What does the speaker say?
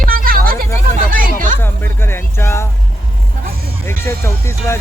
Bharat Ratna doctor Babasaheb Ambedkar यांच्या 134व्या.